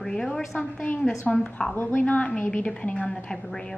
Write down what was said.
Burrito or something. This one probably not, maybe depending on the type of burrito.